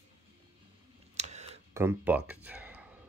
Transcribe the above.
Компакт.